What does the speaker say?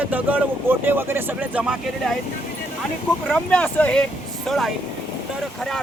दगड, गोटे वगैरे सगळे जमा केलेले आहेत आणि खूप रम्य असं हे स्थळ आहे. तर खऱ्या.